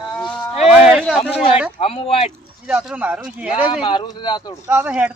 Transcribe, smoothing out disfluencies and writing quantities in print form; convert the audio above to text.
એ, હમું વાટ, હમું વાટ. ઈ દાંતડું મારું છે, હેડે છે. ના, મારું છે દાંતરડું. તો આ તો હેડ.